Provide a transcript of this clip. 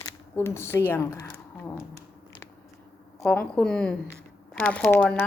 กุนเชียงค่ะ ของคุณ ภาพรนะ